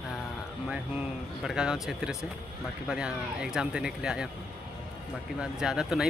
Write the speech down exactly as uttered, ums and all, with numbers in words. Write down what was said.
आ, मैं हूँ बड़कागांव क्षेत्र से। बाकी बात यहाँ एग्ज़ाम देने के लिए आया हूँ। बाकी बात ज़्यादा तो नहीं।